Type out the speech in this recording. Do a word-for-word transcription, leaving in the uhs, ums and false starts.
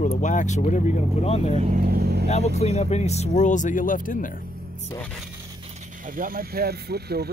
Or the wax or whatever you're gonna put on there. That will clean up any swirls that you left in there. So I've got my pad flipped over.